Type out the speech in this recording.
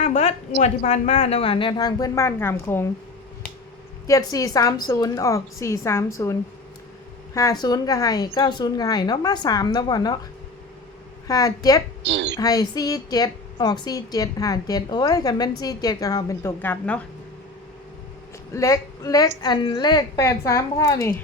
เบิดงวดที่ผ่านมาเนาะค่ะแนวทางเพื่อนบ้านขามโค้ง7430ออก430 50ก็ให้90ก็ให้เนาะมา3เนาะพ่อเนาะ57ให้47ออก47 57โอ้ยกันเป็น47ก็เขาเป็นตัวกลับเนาะ เลขอันเลข83พ่อนี่